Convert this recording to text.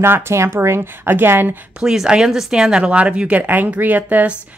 Not tampering. Again, please, I understand that a lot of you get angry at this.